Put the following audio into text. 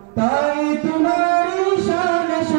তাই তোমারই শানে।